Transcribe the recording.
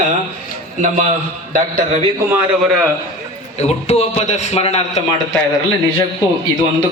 ನಮ್ಮ ಡಾಕ್ಟರ್ ರವಿಕುಮಾರ್ ಅವರ ಹುಟ್ಟುಹಬ್ಬದ ಸ್ಮರಣಾರ್ಥ ಮಾಡುತ್ತಾ ಇದ್ದಾರಲ್ಲ, ನಿಜಕ್ಕೂ ಇದು ಒಂದು.